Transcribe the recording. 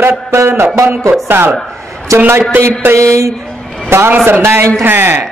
ព្រឹត្តពើនៅបុណ្យកុសល។ ចំណុចទី2 ព្រះអង្គសម្ដែងថា